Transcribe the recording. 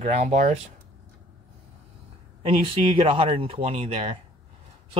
Ground bars. And you see you get 120 there. So